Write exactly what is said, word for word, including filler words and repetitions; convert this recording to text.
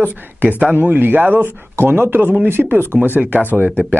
Que están muy ligados con otros municipios, como es el caso de Tepeaca.